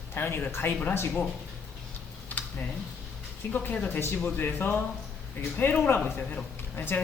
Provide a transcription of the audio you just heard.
당연히 그 가입을 하시고, 네, 틴커캐드 대시보드에서 여기 회로라고 있어요. 회로. 제가.